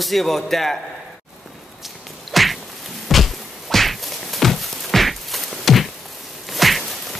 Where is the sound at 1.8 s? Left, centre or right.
Centre.